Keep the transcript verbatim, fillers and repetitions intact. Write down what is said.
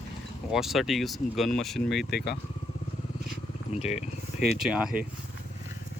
वॉशसाठी gun machine मिळते का? म्हणजे हे जे आहे.